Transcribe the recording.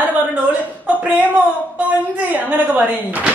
പറഞ്ഞിട്ട് ഓള് ഓ പ്രേമോ ഓ എന്ത് അങ്ങനൊക്കെ പറയും.